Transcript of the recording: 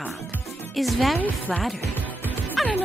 Top is very flattering. I don't know.